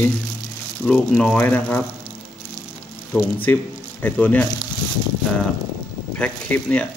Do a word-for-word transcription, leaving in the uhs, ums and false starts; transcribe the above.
ลูกน้อยนะครับ ถุงซิปไอตัวเนี้ย แพ็คคลิปเนี่ย